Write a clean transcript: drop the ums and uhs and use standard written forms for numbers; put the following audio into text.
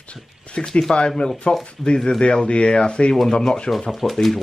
65mm props. These are the LDARC ones. I'm not sure if I put these